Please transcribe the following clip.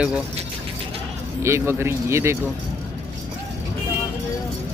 देखो एक बकरी, ये देखो।